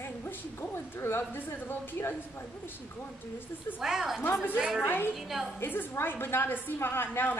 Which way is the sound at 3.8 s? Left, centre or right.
Centre.